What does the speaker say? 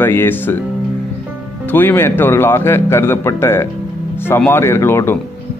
இயேசு தூய்மையற்றவர்களாக கருதப்பட்ட சமாரியர்களோடும்.